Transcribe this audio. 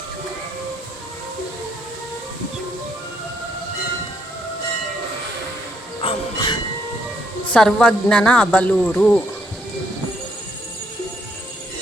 ಸರ್ವಜ್ಞನ ಅಬಲೂರು.